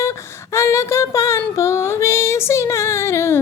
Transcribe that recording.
అలక పాన్పు వేసినారు.